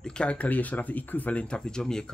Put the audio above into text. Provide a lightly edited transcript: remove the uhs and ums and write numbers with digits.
The calculation of the equivalent of the Jamaican